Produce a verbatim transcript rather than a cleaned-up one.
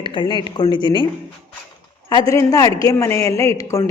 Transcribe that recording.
ಗಳನ್ನ ಇಟ್ಕೊಂಡಿದ್ದೀನಿ. ಅದರಿಂದ ಅಡುಗೆ ಮನೆಯಲ್ಲೇ ಇಟ್ಕೊಂಡಿದ್ದೀನಿ.